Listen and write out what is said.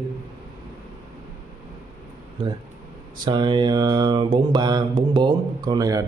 Nè, size 43 44, con này là.